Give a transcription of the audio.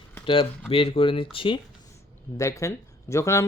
এটা বের করে নিচ্ছি। দেখেন, যখন আমি